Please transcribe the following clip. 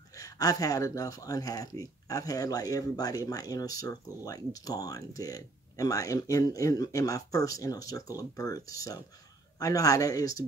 I've had enough unhappy. I've had like everybody in my inner circle like gone, dead. In my first inner circle of birth. So I know how that is to